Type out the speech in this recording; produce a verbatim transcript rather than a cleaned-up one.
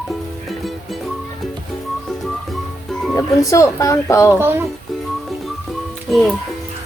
Bunso, kaon pa oh. Ikaw na. Yeah.